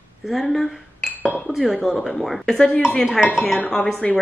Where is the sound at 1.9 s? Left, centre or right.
Centre.